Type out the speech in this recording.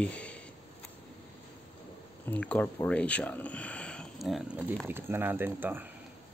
Incorporation. Ayan, madidikit na natin to.